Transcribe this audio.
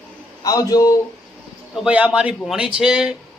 આવજો. તો ભાઈ, આ મારી ભોણી છે.